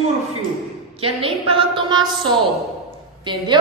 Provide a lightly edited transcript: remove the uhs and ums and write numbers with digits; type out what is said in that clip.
Fio, que é nem pra ela tomar sol, entendeu?